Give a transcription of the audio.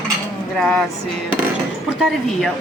Grazie. Portare via.